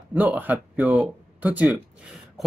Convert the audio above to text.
の発表途中、